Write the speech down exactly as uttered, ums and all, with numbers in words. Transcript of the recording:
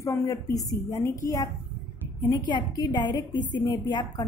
From your P C, यानी कि आप यानी कि आपकी डायरेक्ट पीसी में भी आप।